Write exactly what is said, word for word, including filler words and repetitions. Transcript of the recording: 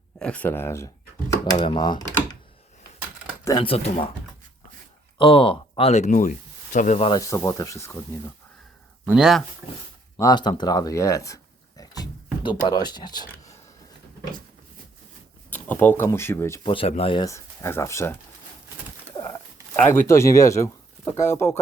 Jak se leży. Trawę ma. Ten co tu ma? O, ale gnój. Trzeba wywalać w sobotę wszystko od niego. No nie? Masz tam trawy, jedz. Jak ci dupa rośnie. Opołka musi być, potrzebna jest, jak zawsze. A jakby ktoś nie wierzył, to taka opołka.